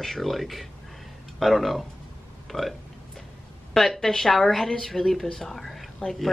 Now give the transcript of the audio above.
Or like, I don't know, but the shower head is really bizarre. Like,